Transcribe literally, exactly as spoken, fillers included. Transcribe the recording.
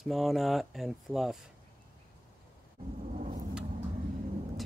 Small Knot, and Fluff.